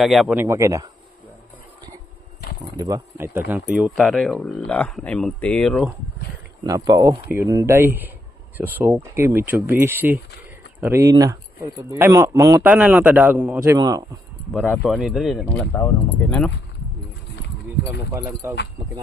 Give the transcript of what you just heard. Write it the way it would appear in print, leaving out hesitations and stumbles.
Kagyapon ning makina. Oh, di ba? Ay tagang Toyota re, wala, ay Montero. Napa oh, Hyundai, Suzuki, Mitsubishi, Rina. Ay mangutana lang tadaag mo unsay mga barato ani diri nang lang taon ang makina no. Hindi sa mo pa lang tawag makina.